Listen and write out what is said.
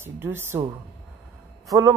You do so. Follow.